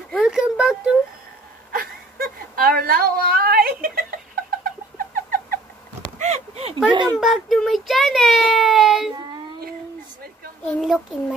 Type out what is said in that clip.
Welcome back to Our laway! Welcome back to my channel. And look in my